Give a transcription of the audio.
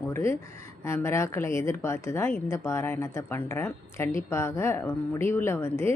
ஒரு மிராக்களை எதிர்பார்த்து தான் இந்த பாராயணத்தை பண்ணுறேன். கண்டிப்பாக முடிவில் வந்து.